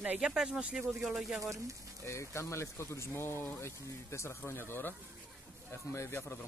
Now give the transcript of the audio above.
Ναι, για πες μας λίγο δύο λόγια, αγόρι μου. Κάνουμε αλιευτικό τουρισμό, έχει 4 χρόνια τώρα. Έχουμε διάφορα.